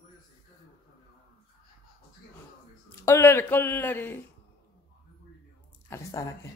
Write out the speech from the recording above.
얼레리 껄레리. 알았어, 안 할게.